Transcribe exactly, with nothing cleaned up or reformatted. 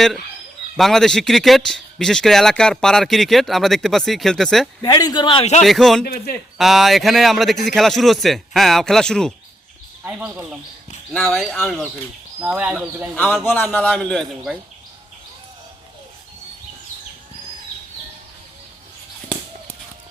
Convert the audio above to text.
Bangladeshi cricket, বিশেষ করে এলাকার পাড়ার ক্রিকেট আমরা দেখতে পাচ্ছি খেলতেছে। ব্যাটিং করবো আমি। তো এখন আহ, এখানে আমরা দেখতেছি খেলা শুরু হচ্ছে। হ্যাঁ, খেলা শুরু। আমি বল করলাম। না ভাই, আমি বল করি। না ভাই, আমি বল করি। আমার বল আর না আমি লইয়া যাবো ভাই।